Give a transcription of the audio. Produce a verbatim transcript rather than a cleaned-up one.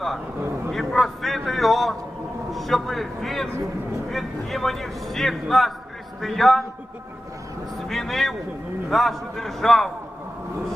І просити його, щоб він від імені всіх нас, християн, змінив нашу державу.